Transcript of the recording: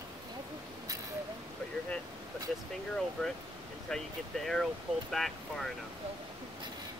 Put this finger over it until you get the arrow pulled back far enough.